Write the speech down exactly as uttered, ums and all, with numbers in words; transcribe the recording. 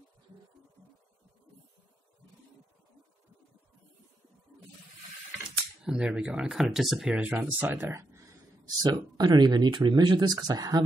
And there we go, and it kind of disappears around the side there. So I don't even need to remeasure this because I have